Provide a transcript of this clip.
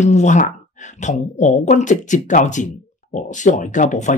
烏克蘭，同俄軍直接交戰。俄羅斯外交部發。